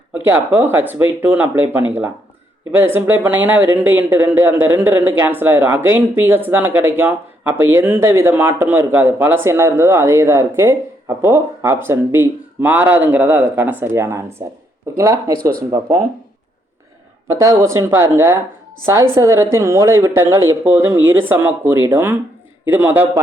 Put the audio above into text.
Okay, அப்போது H by 2ன்னு apply பண்ணிக்கலாம். இப்போ இதை சிம்ப்ளை பண்ணிங்கன்னா 2 இன்ட்டு 2, அந்த ரெண்டு ரெண்டு கேன்சல் ஆயிரும். அகைன் பிஹெச் தானே கிடைக்கும். அப்போ எந்த வித மாற்றமும் இருக்காது. பழசு என்ன இருந்ததோ அதே தான் இருக்குது. அப்போது ஆப்ஷன் பி மாறாதுங்கிறத அதற்கான சரியான ஆன்சர். ஓகேங்களா? நெக்ஸ்ட் கொஸ்டின் பார்ப்போம். 10வது கொஸ்டின் பாருங்க. சாய் சதுரத்தின் மூலை விட்டங்கள் எப்போதும் இரு சம கூறிடும். இது மொதல்.